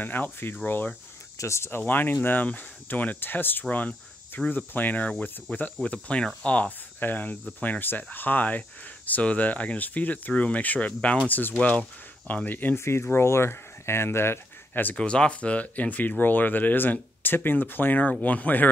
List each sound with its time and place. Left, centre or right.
0.0 s speech: left
1.4 s speech: left
1.8 s speech: left
3.7 s cricket: left
4.5 s speech: left
7.0 s speech: left
12.7 s speech: left
14.7 s speech: left
15.0 s speech: centre